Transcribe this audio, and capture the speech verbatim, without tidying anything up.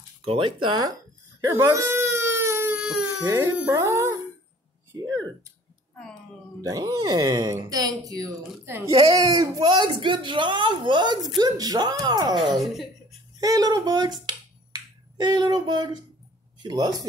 Go like that. Here, Bugs. Okay, bro. Here. Um, Dang. Thank you. Thank you. Yay, Bugs. Good job, Bugs. Good job. Hey, little Bugs. Hey, little Bugs. He loves